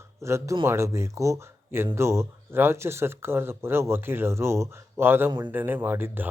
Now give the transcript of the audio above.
ರದ್ದು ಮಾಡಬೇಕು ಎಂದು ರಾಜ್ಯ ಸರ್ಕಾರದ ಪರ ವಕೀಲರು ವಾದ ಮಂಡನೆ ಮಾಡಿದ್ದಾರೆ.